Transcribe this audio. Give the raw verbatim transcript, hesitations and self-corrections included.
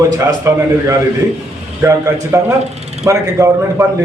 చేస్తాననేది కాదు ఇది. గా- ఖచ్చితంగా మనకి గవర్నమెంట్ పనులు.